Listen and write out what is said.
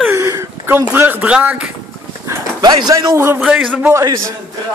Kom terug, draak. Wij zijn ongevreesde boys.